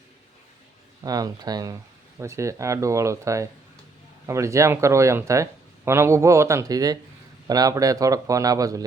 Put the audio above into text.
આમ થાય ને પછી આડું વાળું થાય. આપણે જેમ કરવો એમ થાય. ફોન ઊભો હોતા થઈ જાય, પણ આપણે થોડોક ફોન આ બાજુ.